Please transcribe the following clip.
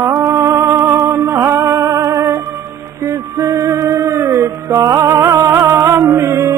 है किसका?